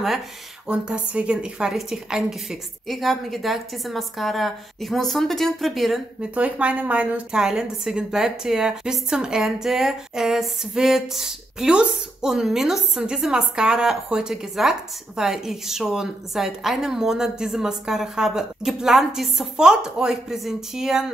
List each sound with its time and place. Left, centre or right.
0.7 s a woman's voice: right
1.7 s speech: centre
2.9 s a woman's voice: centre
6.3 s a woman's voice: right
7.3 s speech: centre
11.7 s a woman's voice: right
12.3 s speech: centre